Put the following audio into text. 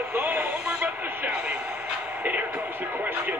It's all over but the shouting. And here comes the question.